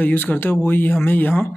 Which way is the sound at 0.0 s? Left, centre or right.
Left.